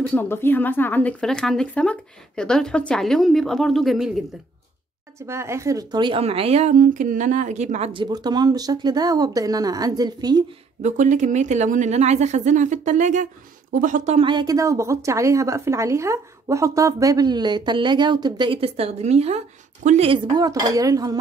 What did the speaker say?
بتنضفيها مثلا عندك فراخ عندك سمك، تقدري تحطي عليهم، بيبقى برضو جميل جدا. دلوقتي بقى آخر طريقه معايا، ممكن ان أنا أجيب معدي برطمان بالشكل ده، وابدا ان أنا انزل فيه بكل كمية الليمون اللي أنا عايزه اخزنها في التلاجة، وبحطها معايا كده وبغطي عليها، بقفل عليها واحطها في باب التلاجة، وتبداي تستخدميها كل أسبوع تغيري لها.